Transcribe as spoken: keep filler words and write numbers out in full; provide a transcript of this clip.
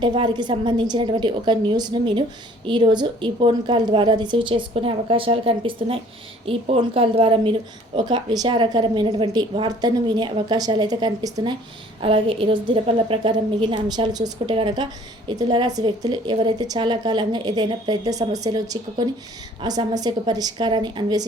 అంటే వారికి సంబంధించినటువంటి ఒక న్యూస్ను మీరు ఈరోజు ఈ ఫోన్ కాల్ ద్వారా రిసీవ్ చేసుకునే అవకాశాలు కనిపిస్తున్నాయి. ఈ ఫోన్ కాల్ ద్వారా మీరు ఒక విచారకరమైనటువంటి వార్తను వినే అవకాశాలు అయితే కనిపిస్తున్నాయి. అలాగే ఈరోజు దినఫల ప్రకారం మిగిలిన అంశాలు చూసుకుంటే కనుక ఈ తులారాశి వ్యక్తులు ఎవరైతే చాలా కాలంగా ఏదైనా పెద్ద సమస్యలో చిక్కుకొని ఆ సమస్యకు పరిష్కారాన్ని అన్వేషి.